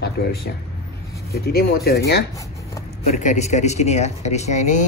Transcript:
Sepatu harusnya. Jadi ini modelnya bergaris-garis gini ya. Garisnya ini.